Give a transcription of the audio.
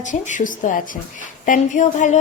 আছেন, সুস্থ আছেন। তানভিও ভালো।